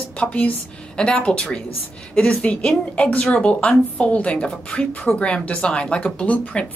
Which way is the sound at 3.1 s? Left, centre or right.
Left.